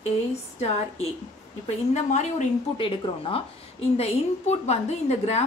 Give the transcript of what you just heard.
A star A. இப்போ இந்த மாதிரி ஒரு இன்புட் எடுக்கிறோன்னா இந்த இன்புட் வந்து இந்த கிராமர்.